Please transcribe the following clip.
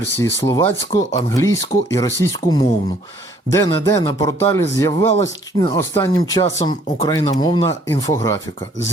Словацьку, англійську і російськомовну. Де-не-де на порталі з'явилась останнім часом україномовна інфографіка.